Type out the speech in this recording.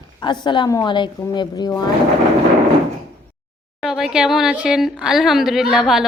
আসসালামু আলাইকুম এভরিওয়ান, সবাই কেমন আছেন? আলহামদুলিল্লাহ ভালো।